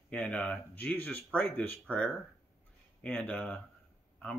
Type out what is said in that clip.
And Jesus prayed this prayer, and I'm